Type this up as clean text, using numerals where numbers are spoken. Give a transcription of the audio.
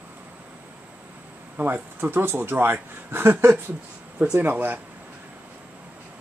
Oh, my throat's a little dry for saying all that.